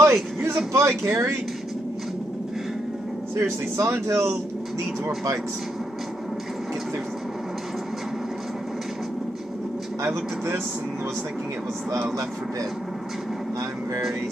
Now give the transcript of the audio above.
Bike! Use a bike, Harry! Seriously, Silent Hill needs more bikes. Get through. I looked at this and was thinking it was Left 4 Dead. I'm very